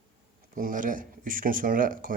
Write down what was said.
Bunları 3 gün sonra koy.